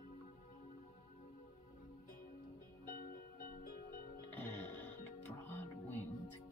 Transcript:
And broad-winged.